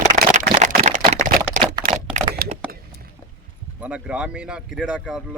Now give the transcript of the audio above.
మన గ్రామీణ క్రీడాకారుల.